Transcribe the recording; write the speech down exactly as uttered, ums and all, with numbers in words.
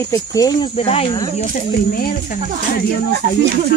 Pequeños, ¿verdad? Y Dios es primero, que Dios nos ayuda.